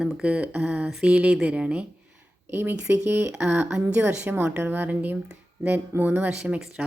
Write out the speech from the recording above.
നമുക്ക് സീൽ ചെയ്ത് തരാണേ. ഈ മിക്സിക്ക് 5 വർഷം മോട്ടോർ വാറൻറ്റിയും then 3 വർഷം എക്സ്ട്രാ.